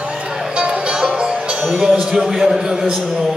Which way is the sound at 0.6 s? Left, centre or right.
Right.